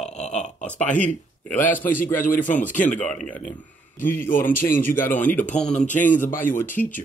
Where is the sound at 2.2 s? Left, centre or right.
Left.